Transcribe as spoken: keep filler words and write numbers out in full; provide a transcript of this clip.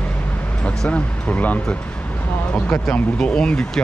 Baksana, pırlanta. Hakikaten burada on dükkan.